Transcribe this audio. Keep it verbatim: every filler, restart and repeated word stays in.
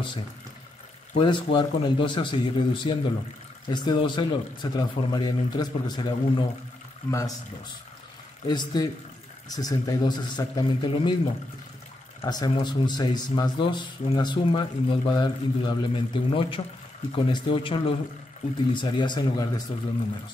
Puedes jugar con el doce o seguir reduciéndolo. Este doce lo, se transformaría en un tres porque sería uno más dos. Este sesenta y dos es exactamente lo mismo. Hacemos un seis más dos, una suma, y nos va a dar indudablemente un ocho. Y con este ocho lo utilizarías en lugar de estos dos números.